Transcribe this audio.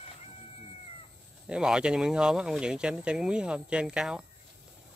Cái bò trên miệng hôm á, ông dựng trên cái muối hôm trên cao á.